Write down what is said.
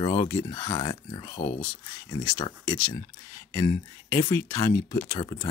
They're all getting hot in their holes, and they start itching. And every time you put turpentine